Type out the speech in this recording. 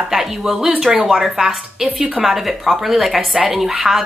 That you will lose during a water fast if you come out of it properly, like I said, and you have